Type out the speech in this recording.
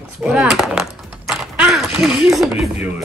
Ура! Прибил.